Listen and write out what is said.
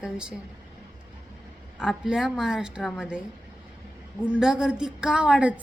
विषय, आपल्या महाराष्ट्रामध्ये गुंडागर्दी का वाढत?